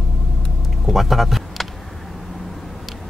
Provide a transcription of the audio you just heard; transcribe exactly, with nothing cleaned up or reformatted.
꼭 왔다 갔다.